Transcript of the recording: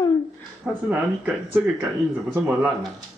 它是哪里感？这个感应怎么这么烂呢？